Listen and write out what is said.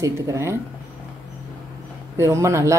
சேர்த்துக்கிறேன். இது ரொம்ப நல்லா.